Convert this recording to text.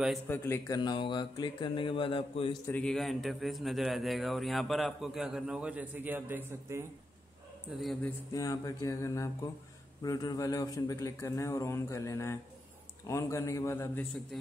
Device पर click करना होगा। क्लिक करने के बाद आपको इस तरीके का इंटरफेस नज़र आ जाएगा और यहाँ पर आपको क्या करना होगा, जैसे कि आप देख सकते हैं यहाँ पर क्या करना है, आपको ब्लूटूथ वाले ऑप्शन पर क्लिक करना है और ऑन कर लेना है। ऑन करने के बाद आप देख सकते हैं।